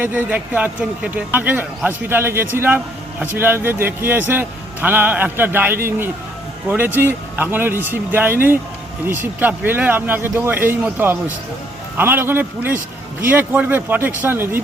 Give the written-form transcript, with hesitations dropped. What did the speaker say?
দেখতে পাচ্ছেন কেটে। আমাকে হসপিটালে গেছিলাম, হসপিটালে দেখিয়ে এসে থানা একটা ডায়েরি করেছি, এখনও রিসিপ্ট দেয়নি। রিসিপ্টটা পেলে আপনাকে দেবো। এই মতো অবস্থা। আমার ওখানে পুলিশ গিয়ে করবে প্রোটেকশান।